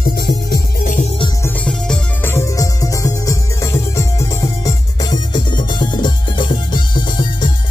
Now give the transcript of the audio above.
(no speech)